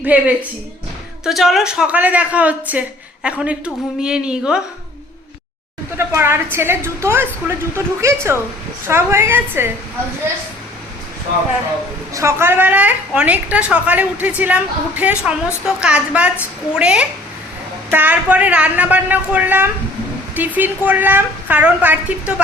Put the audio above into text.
ভেবেছি। তো চলো সকালে দেখা হচ্ছে, এখন একটু ঘুমিয়ে নিই গো। জুতোটা পরা, আর ছেলের জুতো, স্কুলে জুতো ঢুকিয়েছো? সব হয়ে গেছে। সকালবেলায় অনেকটা সকালে উঠেছিলাম, উঠে সমস্ত কাজবাজ করে তারপরে রান্না বান্না করলাম, টিফিন করলাম, কারণ পার্থিব তো।